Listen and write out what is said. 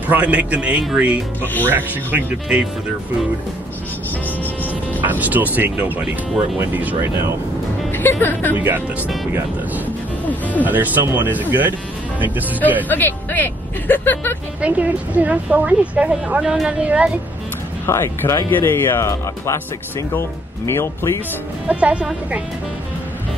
Probably make them angry, but we're actually going to pay for their food. I'm still seeing nobody. We're at Wendy's right now. We got this, though. We got this. There's someone. Is it good? I think this is good. Okay. Thank you for choosing North Pole Wendy's. Go ahead and order whenever you're ready. Hi, could I get a classic single meal, please? What size and what's the drink?